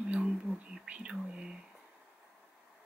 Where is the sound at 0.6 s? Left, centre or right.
Centre.